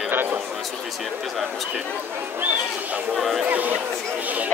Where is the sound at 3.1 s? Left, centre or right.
Centre.